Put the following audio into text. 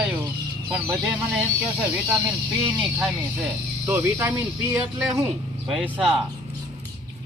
પણ બધે મને એમ કે છે વિટામિન પી ની ખામી છે. તો વિટામિન પી એટલે શું? પૈસા.